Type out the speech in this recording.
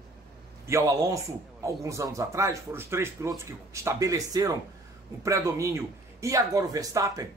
e ao Alonso alguns anos atrás, foram os três pilotos que estabeleceram um predomínio, e agora o Verstappen.